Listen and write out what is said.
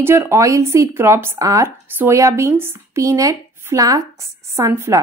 Major oilseed crops are soybeans, peanut, flax, sunflower.